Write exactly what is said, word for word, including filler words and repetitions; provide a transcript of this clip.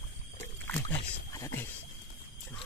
Nih guys, ada guys. Tuh.